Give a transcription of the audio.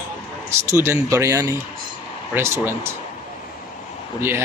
Student Biryani restaurant. What do you